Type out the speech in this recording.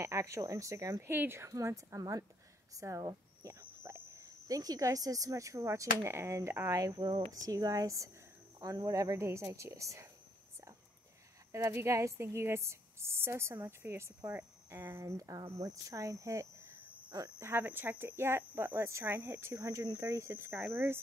Actual Instagram page once a month. So yeah, but thank you guys so, so much for watching, and I will see you guys on whatever days I choose. So I love you guys. Thank you guys so, so much for your support, and let's try and hit, haven't checked it yet, but let's try and hit 230 subscribers.